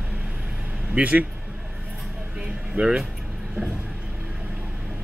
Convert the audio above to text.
Busy? Very.